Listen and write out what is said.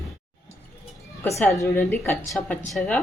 ఒకసారి చూడండి, కచ్చా పచ్చగా.